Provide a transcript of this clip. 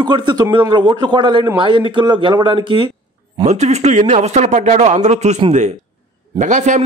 కొడితే 900 ఓట్లు కూడా లేని మా ఎన్నికల్లో గెలవడానికి మంచు విష్ణు ఎన్ని అవస్థలు పడ్డాడో అందరూ చూసిందే. Mega family.